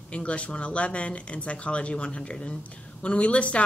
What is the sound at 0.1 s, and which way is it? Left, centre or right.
Speech, left.